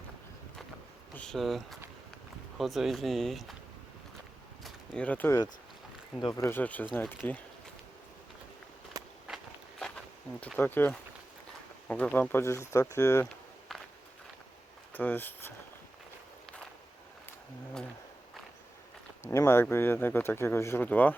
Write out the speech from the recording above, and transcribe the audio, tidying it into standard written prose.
Że chodzę i ratuję dobre rzeczy, znajdki. I to takie, mogę wam powiedzieć, że takie to jest, nie ma jakby jednego takiego źródła.